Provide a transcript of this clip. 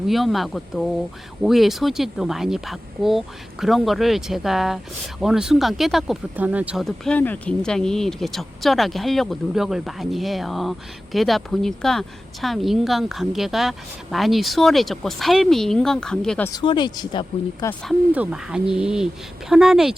위험하고 또 오해 소지도 많이 받고 그런 거를 제가 어느 순간 깨닫고부터는 저도 표현을 굉장히 이렇게 적절하게 하려고 노력을 많이 해요. 그러다 보니까 참 인간관계가 많이 수월해졌고 삶이 인간관계가 수월해지다 보니까 삶도 많이 편안해지고.